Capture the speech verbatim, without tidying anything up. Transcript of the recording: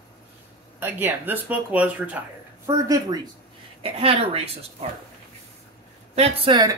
Again, this book was retired, for a good reason. It had a racist part. That said,